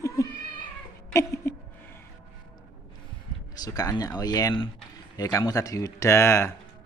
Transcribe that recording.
Kesukaannya Oyen. Ya kamu tadi udah.